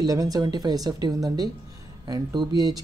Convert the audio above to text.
1175 SFT ఉందండి. And 2 BHK.